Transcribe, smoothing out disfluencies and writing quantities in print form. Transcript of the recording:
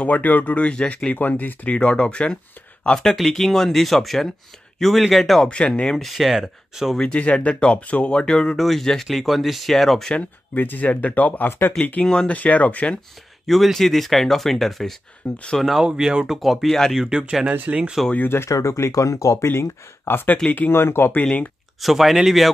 So what you have to do is just click on this three dot option. After clicking on this option, you will get an option named share, so which is at the top. So what you have to do is just click on this share option, which is at the top. After clicking on the share option, you will see this kind of interface. So now we have to copy our YouTube channel's link. So you just have to click on copy link. After clicking on copy link, so finally we have